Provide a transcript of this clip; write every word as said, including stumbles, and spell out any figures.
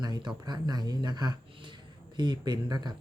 ไหนต่อพระไหนนะคะ ที่เป็นระดับ